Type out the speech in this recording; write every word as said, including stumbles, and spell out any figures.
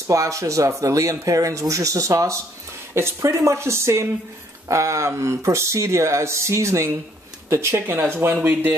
Splashes of the Lea and Perrins Worcestershire sauce. It's pretty much the same um, procedure as seasoning the chicken as when we did.